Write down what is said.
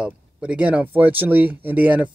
But again, unfortunately, Indiana